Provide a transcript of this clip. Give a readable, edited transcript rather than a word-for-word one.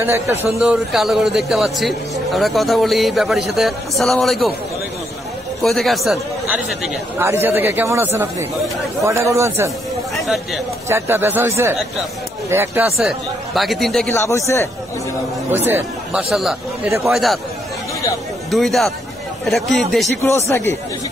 এখানে একটা সুন্দর কালো গরু দেখতে পাচ্ছি, আমরা কথা বলি ব্যাপারীর সাথে। আসসালামু আলাইকুম, কই থেকে আসছেন? আরিচা থেকে। আরিচা থেকে। কেমন আছেন আপনি? কয়টা গরু আনছেন? চারটা। বেচা হয়েছে? একটা আছে, বাকি তিনটা কি লাভ হয়েছে? হয়েছে, মাশাআল্লাহ। এটা কয় দাঁত? দুই দাঁত। এটা কি দেশি ক্রস নাকি?